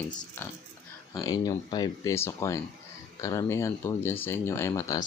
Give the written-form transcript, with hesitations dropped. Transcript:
Ang inyong 5 peso coin. Karamihan po dyan sa inyo ay mataas.